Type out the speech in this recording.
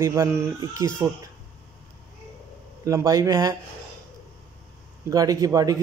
तकरीबन 21 फुट लंबाई में है। गाड़ी की बॉडी की।